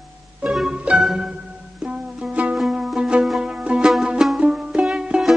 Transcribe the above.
(no speech)